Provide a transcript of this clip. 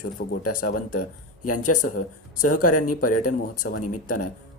उर्फ गोट्या सावंत यांच्यासह सहकाऱ्यांनी पर्यटन महोत्सवानिमित्तानं.